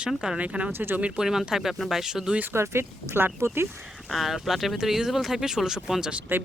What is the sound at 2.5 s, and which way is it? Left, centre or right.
Speech, right.